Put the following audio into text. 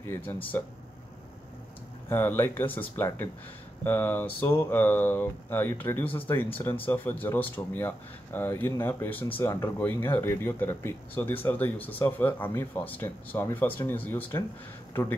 Agents like cisplatin. So it reduces the incidence of xerostomia in patients undergoing radiotherapy. So these are the uses of amifostine. So amifostine is used in to